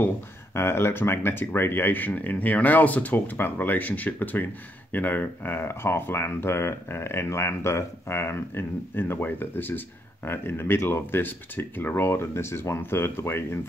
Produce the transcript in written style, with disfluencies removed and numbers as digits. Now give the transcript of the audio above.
Electromagnetic radiation in here. And I also talked about the relationship between, you know, half lambda, n lambda, in the way that this is in the middle of this particular rod, and this is 1/3 the way in.